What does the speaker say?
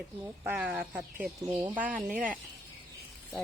หมูป่าผัดเผ็ดหมูบ้านนี่แหละ ใส่